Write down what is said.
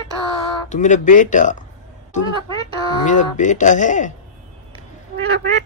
तू मेरा बेटा, तू मेरा बेटा है।